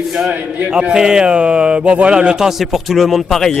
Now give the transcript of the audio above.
Après, bon voilà, le temps c'est pour tout le monde pareil.